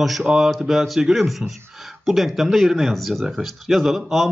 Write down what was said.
Şu A artı B artı C'yi görüyor musunuz? Bu denklemde yerine yazacağız arkadaşlar. Yazalım. A.